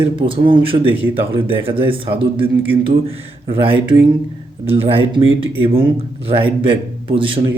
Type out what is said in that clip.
প্রথম অংশ দেখি তাহলে দেখা যায় সাদউদ্দিন কিন্তু right wing, right mid এবং রাইট ব্যাক পজিশনে।